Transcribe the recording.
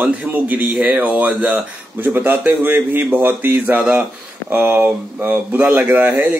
औंधे मुंह गिरी है और मुझे बताते हुए भी बहुत ही ज्यादा बुरा लग रहा है।